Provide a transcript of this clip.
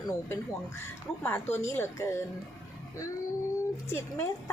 หนูเป็นห่วงลูกหมาตัวนี้เหลือเกิน จิตเมตตา